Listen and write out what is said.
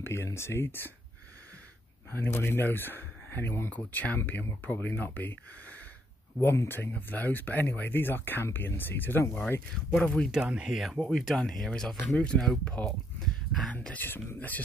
Champion seeds. Anyone who knows anyone called Champion will probably not be wanting of those. But anyway, these are Campion seeds, so don't worry. What have we done here? What we've done here is I've removed an old pot, and let's just